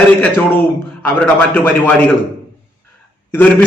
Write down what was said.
കച്ചവടവും അവരുടെ മറ്റു പരിപാടികളും. ഇതൊരു